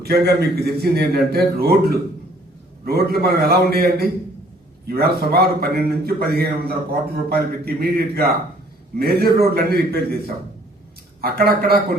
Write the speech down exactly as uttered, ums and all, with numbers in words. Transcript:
ముఖ్యంగా మీకు తెలిసింది ఏంటంటే రోడ్లు రోడ్లు మనం ఎలా ఉండేయండి. ఈవేళ సుమారు పన్నెండు నుంచి పదిహేను వందల కోట్ల రూపాయలు పెట్టి ఇమీడియట్ గా మేజర్ రోడ్లన్నీ రిపేర్ చేశాం. అక్కడక్కడ కొన్ని.